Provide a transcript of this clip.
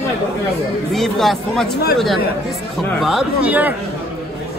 We've got so much food and this kebab here.